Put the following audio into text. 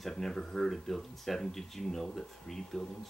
Have never heard of Building 7. Did you know that 3 buildings